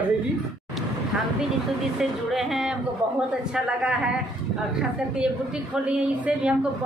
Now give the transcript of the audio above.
हम भी नीतू जी से जुड़े हैं, हमको बहुत अच्छा लगा है और खास करके ये बुटीक खोली है, इससे भी हमको।